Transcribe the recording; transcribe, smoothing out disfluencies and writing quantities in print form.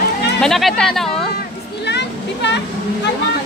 Manakita na oh. Disneyland, di ba?